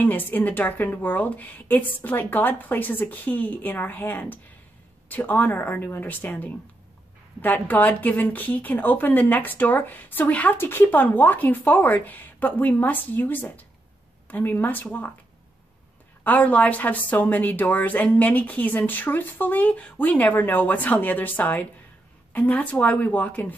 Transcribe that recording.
In the darkened world, it's like God places a key in our hand to honor our new understanding. That God-given key can open the next door, so we have to keep on walking forward, but we must use it and we must walk. Our lives have so many doors and many keys, and truthfully, we never know what's on the other side. And that's why we walk in